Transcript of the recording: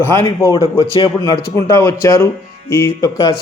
గృహానికి పోవుటకు వచ్చేప్పుడు నడుచుకుంటా వచ్చారు. ఈ యొక్క.